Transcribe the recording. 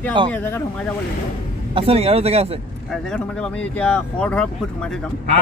এতিয়া আমি এজেগাত সোমাই যাব লাগিব। আছে নেকি আৰু জেগা আছে? এজেগাত সোমাই যাব। আমি এতিয়া শৰধৰা পুখুৰীত সোমাই থৈ যাম।